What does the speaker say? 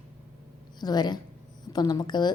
അതുവരെ അപ്പം നമുക്കത്.